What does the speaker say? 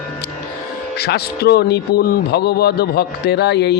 শাস্ত্র নিপুণ ভগবত ভক্তেরা এই।